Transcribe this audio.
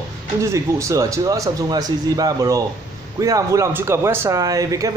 cũng như dịch vụ sửa chữa Samsung Galaxy J3 Pro. Quý hàng vui lòng truy cập website.